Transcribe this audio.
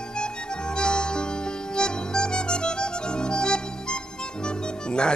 Na.